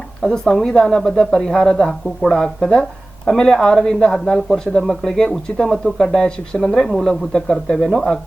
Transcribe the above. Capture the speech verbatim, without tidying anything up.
ಅದು ಸಂವಿಧಾನಬದ್ಧ ಪರಿಹಾರದ ಹಕ್ಕು ಕೂಡ ಆಗ್ತದೆ. ಆಮೇಲೆ ಆರರಿಂದ ಹದಿನಾಲ್ಕು ವರ್ಷದ ಮಕ್ಕಳಿಗೆ ಉಚಿತ ಮತ್ತು ಕಡ್ಡಾಯ ಶಿಕ್ಷಣ ಅಂದರೆ ಮೂಲಭೂತ ಕರ್ತವ್ಯನೂ ಆಗ್ತದೆ.